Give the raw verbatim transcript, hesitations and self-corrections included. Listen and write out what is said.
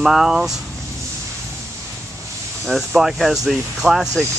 Miles. Now, this bike has the classic